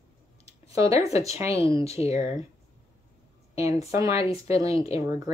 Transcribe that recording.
So there's a change here, and somebody's feeling in regret.